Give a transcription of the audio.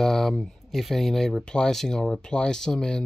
If any need replacing, I'll replace them, and